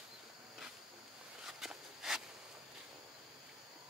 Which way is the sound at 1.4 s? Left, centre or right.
Centre.